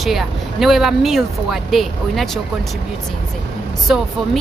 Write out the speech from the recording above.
Share neweba meal for a day, olina kyocontributinze. So for me.